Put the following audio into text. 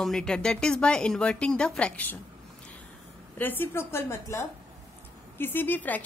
Denominator, that is by inverting the fraction. Reciprocal मतलब किसी भी फ्रैक्शन।